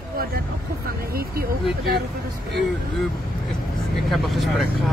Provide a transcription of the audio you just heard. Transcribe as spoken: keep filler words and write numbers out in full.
Worden opgevangen. Heeft u ook Weet u, daarover gesproken? U, u, ik, ik heb een gesprek gehad.